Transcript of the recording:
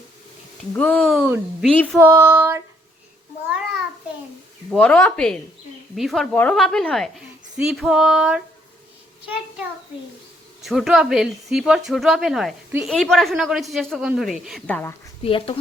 Good. B for? বড় apple. বড় apple. B for বড় আপেল হয়। C for? ছোট আপেল। ছোট apple. C for ছোট আপেল হয়। তুই এই পড়াশোনা করেছিস এতক্ষণ ধরে? দাঁড়া, তুই এতক্ষণ।